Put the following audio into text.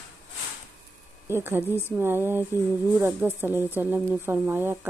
एक हदीस में आया है कि हुज़ूर अक़दस सल्लल्लाहु अलैहि वसल्लम ने फरमाया।